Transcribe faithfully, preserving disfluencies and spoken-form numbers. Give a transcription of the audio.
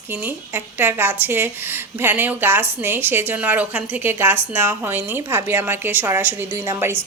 কিনি। একটা গাছে ভ্যানেও গাছ নেই, সেজন্য আর ওখান থেকে গাছ নেওয়া হয়নি। ভাবি আমাকে সরাসরি দুই নাম্বার।